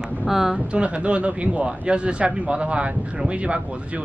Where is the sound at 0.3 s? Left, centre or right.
Centre.